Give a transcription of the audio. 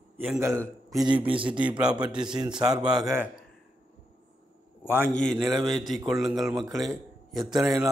எங்கள் PGP city ப்ராப்பர்ட்டிஸின் சார்பாக வாங்கி நிறைவேற்றி கொள்ளுங்கள் மக்களே. எத்தனை நாள்.